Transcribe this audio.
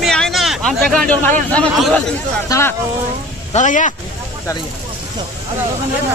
आमच्या गाडीवर मारा. चला चला या.